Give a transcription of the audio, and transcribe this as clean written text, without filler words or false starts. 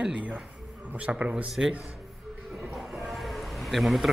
Ali, ó. Vou mostrar pra vocês. O termômetro.